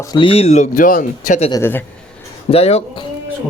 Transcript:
অশ্লীল লোকজন, ছে ছে ছে ছে। যাই হোক।